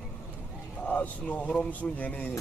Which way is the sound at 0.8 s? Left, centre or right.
Left.